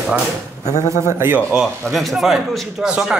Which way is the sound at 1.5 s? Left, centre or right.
Centre.